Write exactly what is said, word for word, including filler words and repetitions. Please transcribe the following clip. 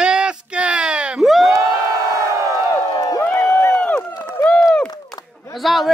Scam.